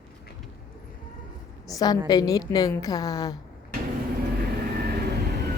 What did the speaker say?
สั้นไปนิดนึงค่ะ